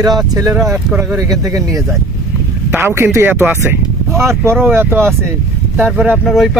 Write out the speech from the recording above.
ছেলেরা এক করা করে এখান থেকে নিয়ে যায়, তাও কিন্তু এত আছে, তারপরেও এত আছে। তারপরে আপনার ওই।